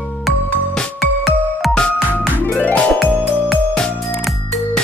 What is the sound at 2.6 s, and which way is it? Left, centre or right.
Music, left.